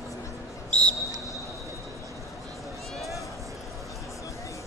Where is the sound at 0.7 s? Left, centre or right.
Centre.